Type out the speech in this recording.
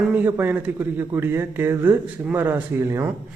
ஆன்மீக பயணத்தை குறிக்கக்கூடிய கேது சிம்ம ராசியிலையும்,